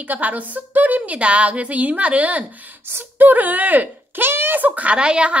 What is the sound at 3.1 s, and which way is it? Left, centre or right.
A woman's voice, right.